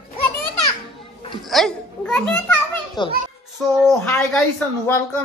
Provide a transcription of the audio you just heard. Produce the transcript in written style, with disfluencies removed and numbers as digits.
चल। So hi guys and welcome.